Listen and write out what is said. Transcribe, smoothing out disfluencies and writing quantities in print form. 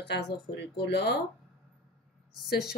غذاخوری گلاب، 3.